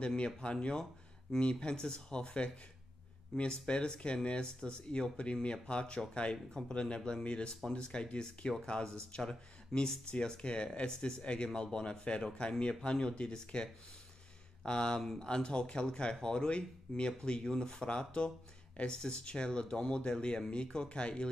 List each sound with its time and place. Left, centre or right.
0.0 s speech: centre